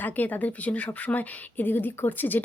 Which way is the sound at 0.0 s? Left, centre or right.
Left.